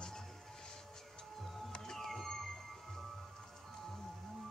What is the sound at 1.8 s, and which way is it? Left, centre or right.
Music, centre.